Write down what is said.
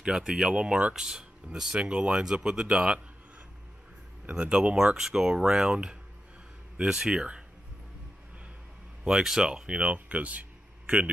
Got the yellow marks, and the single lines up with the dot, and the double marks go around this here, like so, you know, because you couldn't do